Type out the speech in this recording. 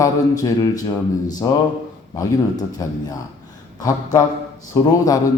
다른 죄를 지으면서 마귀는 어떻게 하느냐? 각각 서로 다른